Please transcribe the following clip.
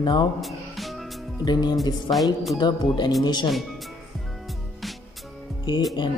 Now rename this file to the boot animation.